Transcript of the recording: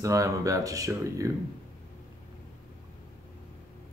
That I am about to show you.